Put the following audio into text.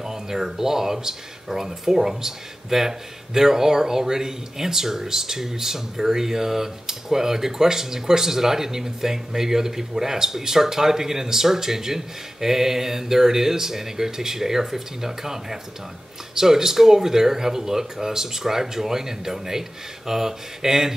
On their blogs or on the forums that there are already answers to some very good questions, and questions that I didn't even think maybe other people would ask. But you start typing it in the search engine and there it is, and it takes you to ar15.com half the time. So just go over there, have a look, subscribe, join, and donate. And